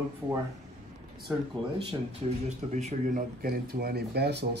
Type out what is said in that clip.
Look for circulation too, just to be sure you're not getting to any vessels.